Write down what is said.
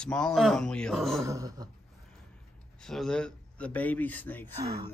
Small and on wheels. So the baby snakes are in.